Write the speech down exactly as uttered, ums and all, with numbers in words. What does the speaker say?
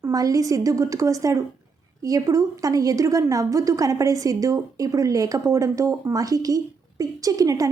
మళ్ళీ సిద్ధు గుర్తుకు వస్తాడు. ఎప్పుడు తన ఎదురుగా నవ్వుతూ కనపడే సిద్ధు ఇప్పుడు లేకపోవడంతో మహికి పిచ్చెక్కినట్టు.